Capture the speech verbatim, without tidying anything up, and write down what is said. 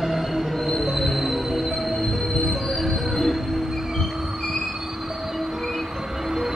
(no speech)